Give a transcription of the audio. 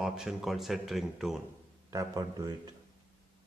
Option called set ringtone. Tap onto it.